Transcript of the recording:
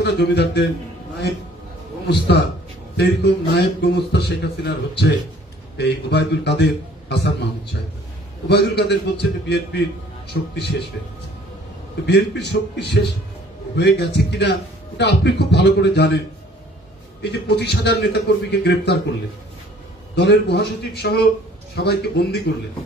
জমিদারদের নায়েব গোমস্তা, সেইরকম নায়েব গোমস্তা শেখ হাসিনার হচ্ছে এই ওবায়দুল কাদের, হাসান মাহমুদ সাহেব। ওবায়দুল কাদের বলছে যে বিএনপির শক্তি শেষ হয়ে গেছে। তো বিএনপির শক্তি শেষ হয়ে গেছে কিনা ওটা আপনি খুব ভালো করে জানেন। এই যে 25,000 নেতাকর্মীকে গ্রেপ্তার করলেন, দলের মহাসচিব সহ সবাইকে বন্দী করলেন।